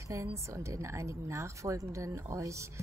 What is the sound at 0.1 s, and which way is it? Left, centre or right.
A woman's voice, right.